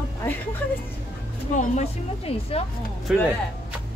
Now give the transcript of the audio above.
그럼 엄마 신분증 있어? 풀매.